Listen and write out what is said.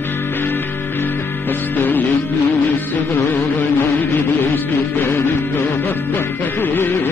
Под столетними сугробами библейских анекдотов походил.